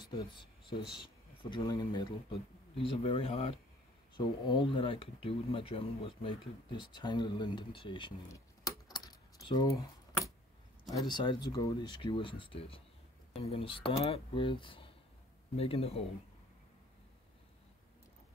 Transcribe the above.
That says for drilling in metal, but these are very hard. So all that I could do with my Dremel was make this tiny little indentation in it. So I decided to go with these skewers instead. I'm going to start with making the hole.